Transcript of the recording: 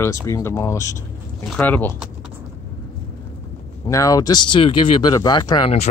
That's being demolished. Incredible. Now, just to give you a bit of background information.